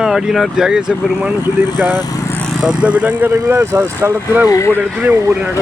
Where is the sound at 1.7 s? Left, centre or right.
Right.